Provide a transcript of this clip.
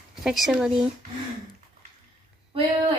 Facility. Wait.